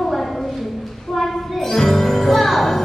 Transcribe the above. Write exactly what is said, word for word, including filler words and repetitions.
Wide ocean. What's this? Whoa!